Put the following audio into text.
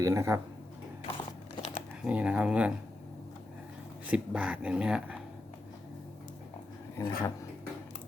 นะครับ นี่นะครับเพื่อน10 บาทเห็นไหมฮะ นี่นะครับ